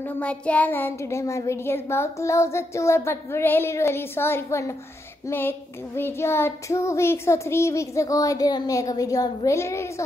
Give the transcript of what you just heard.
To my channel, and today my video is about closet tour, but really, really sorry for not make video 2 weeks or 3 weeks ago. I didn't make a video. I'm really, really sorry.